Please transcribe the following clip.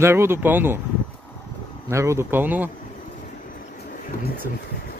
Народу полно. Народу полно.